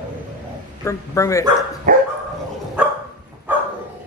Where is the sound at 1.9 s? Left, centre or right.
Right.